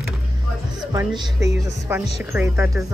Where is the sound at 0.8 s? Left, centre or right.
Centre.